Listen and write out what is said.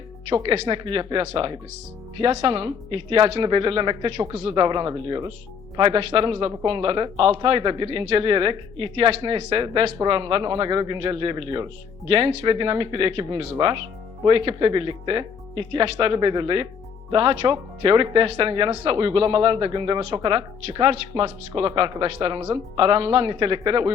Çok esnek bir yapıya sahibiz. Piyasanın ihtiyacını belirlemekte çok hızlı davranabiliyoruz. Paydaşlarımızla bu konuları 6 ayda bir inceleyerek ihtiyaç neyse ders programlarını ona göre güncelleyebiliyoruz. Genç ve dinamik bir ekibimiz var. Bu ekiple birlikte ihtiyaçları belirleyip daha çok teorik derslerin yanı sıra uygulamaları da gündeme sokarak çıkar çıkmaz psikolog arkadaşlarımızın aranılan niteliklere uygun